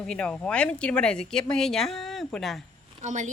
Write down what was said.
พี่น้องหอยมันกินบ่ได้สิเก็บมาเฮ็ดหยังพุ่นน่ะ เอามา